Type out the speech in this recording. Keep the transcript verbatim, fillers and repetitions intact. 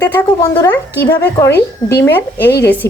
থাকো বন্ধুরা, কিভাবে করি ডিমের এই রেসিপি।